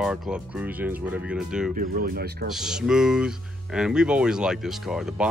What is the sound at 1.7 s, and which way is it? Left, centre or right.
Speech, right.